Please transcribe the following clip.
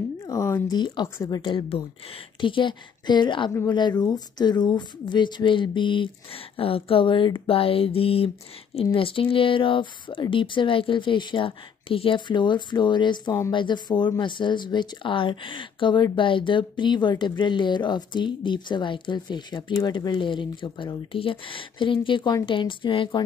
On the occipital bone, ठीक है। फिर आपने बोला रूफ, तो roof which will be covered by the investing layer of deep cervical fascia, ठीक है। Floor is formed by the four muscles which are covered by the prevertebral layer of the deep cervical fascia. Prevertebral layer इनके ऊपर होगी, ठीक है। फिर इनके contents जो हैं,